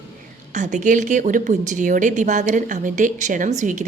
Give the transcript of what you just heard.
അത് കേൾക്കെ ഒരു പുഞ്ചിരിയോടെ ദിവാകരൻ അവന്റെ ക്ഷണം സ്വീകരിച്ചു.